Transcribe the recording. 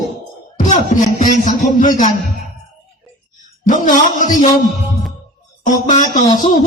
เพื่อเปลี่ยนแปลงสังคมด้วยกัน น้องๆมัธยม ออกมาต่อสู้